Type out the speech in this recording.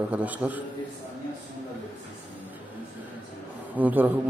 Arkadaşlar. Bunun tarafı bu.